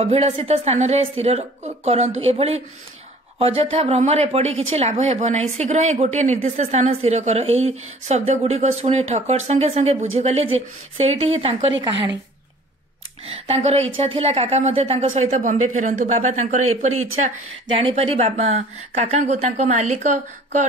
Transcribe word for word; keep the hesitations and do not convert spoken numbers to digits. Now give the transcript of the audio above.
ଅଭିଳଷିତ ସ୍ଥାନରେ ସ୍ଥିର କରନ୍ତୁ। ଏଭଳି ଅଯଥା ଭ୍ରମରେ ପଡ଼ି କିଛି ଲାଭ ହେବ ନାହିଁ। ଶୀଘ୍ର ହିଁ ଗୋଟିଏ ନିର୍ଦ୍ଦିଷ୍ଟ ସ୍ଥାନ ସ୍ଥିର କର। ଏହି ଶବ୍ଦଗୁଡ଼ିକ ଶୁଣି ଠକ୍କର ସଙ୍ଗେ ସଙ୍ଗେ ବୁଝିଗଲେ ଯେ ସେଇଟି ହିଁ ତାଙ୍କରି କାହାଣୀ। ତାଙ୍କର ଇଚ୍ଛା ଥିଲା କାକା ମଧ୍ୟ ତାଙ୍କ ସହିତ ବମ୍ବେ ଫେରନ୍ତୁ। ବାବା ତାଙ୍କର ଏପରି ଇଚ୍ଛା ଜାଣିପାରି ବାବା କାକାଙ୍କୁ ତାଙ୍କ ମାଲିକଙ୍କ।